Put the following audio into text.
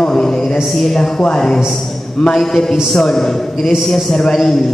Nobile, Graciela Juárez, Maite Pisoni, Grecia Cervarini,